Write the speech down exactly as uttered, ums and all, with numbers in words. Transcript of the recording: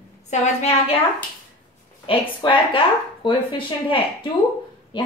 समझ में आ गया? एक्स स्क्वायर का कोएफिशिएंट है टू।